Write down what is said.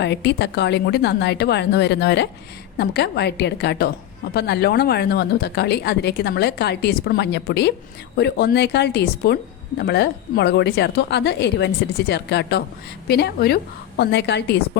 വഴറ്റി തക്കാളിയും കൂടി നന്നായിട്ട് വഴന്നു വരുന്നവരെ നമുക്ക് വഴറ്റിയെടുക്കാം കേട്ടോ. അപ്പോൾ നല്ലോണം വഴന്നു വന്നു തക്കാളി. അതിലേക്ക് നമ്മൾ 1/4 ടീസ്പൂൺ മഞ്ഞൾപ്പൊടി, ഒരു 1.25 ടീസ്പൂൺ നമ്മൾ മുളക് പൊടി ചേർത്തു. അത് എരിവനുസരിച്ച് ചേർക്കുക കേട്ടോ. പിന്നെ ഒരു 1.25 ടീസ്പൂൺ.